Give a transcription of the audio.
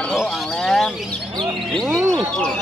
Oh, Anglem.